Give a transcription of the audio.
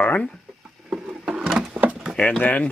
On. And then